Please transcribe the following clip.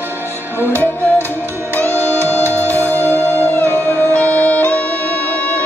无人。